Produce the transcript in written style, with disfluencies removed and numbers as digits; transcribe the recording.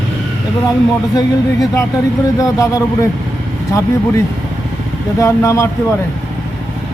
এবার আমি motor cycle রেখে তাড়াতাড়ি করে দাদার উপরে ঝাঁপিয়ে পড়ি, যাতে আর না মারতে পারে।